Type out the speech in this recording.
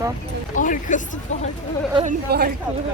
Arkası farklı, ön farklı.